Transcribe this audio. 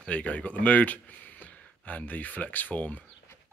There you go, you've got the Mood and the Flexform.